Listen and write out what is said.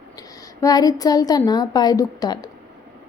वारीत चालताना पाय दुखतात.